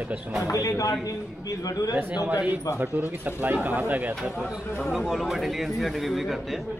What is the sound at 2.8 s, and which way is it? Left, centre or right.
Speech, right.